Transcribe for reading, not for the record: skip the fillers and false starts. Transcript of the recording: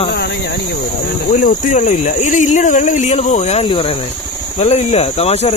ഇല്ല, ഒത്തിരി വെള്ളമില്ല. ഇല്ല, ഇല്ലടാ, വെള്ളമില്ല. ഇയാള് പോ, ഞാനല്ലേ പറയുന്നത്, വെള്ളമില്ല. തമാശ.